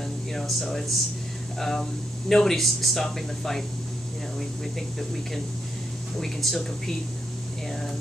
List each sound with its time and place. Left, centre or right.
0.3 s speech: centre